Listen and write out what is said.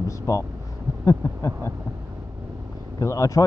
spot. Because I